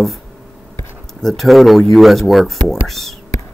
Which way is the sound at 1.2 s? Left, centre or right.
Centre.